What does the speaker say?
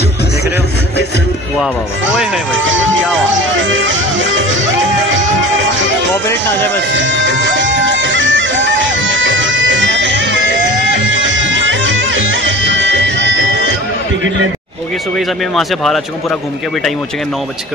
देख रहे हो, वाह वाह वाह, ओए होए होए, क्या बात है, कॉपीराइट ना आ जाए बस। Okay so guys अभी मैं वहाँ से बाहर आ चुका हूँ पूरा घूम के। अभी टाइम हो चुका है 9 बजकर।